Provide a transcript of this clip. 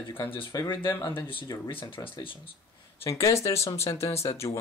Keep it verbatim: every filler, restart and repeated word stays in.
You can just favorite them and then you see your recent translations. So in case there's some sentence that you want